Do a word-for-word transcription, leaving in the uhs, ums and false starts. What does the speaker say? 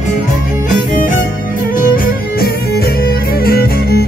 (no speech)